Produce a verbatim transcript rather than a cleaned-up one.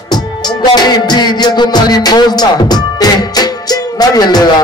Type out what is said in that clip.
Un gamín pidiendo una limosna, eh, nadie le da.